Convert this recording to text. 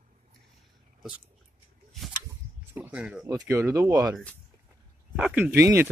Let's go clean it up. Let's go to the water. How convenient.